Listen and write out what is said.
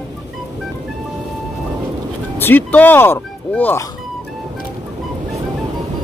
Sitor. Wah.